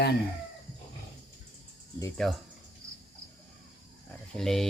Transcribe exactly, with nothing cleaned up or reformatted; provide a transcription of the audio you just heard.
Yan. Dito. Para sila.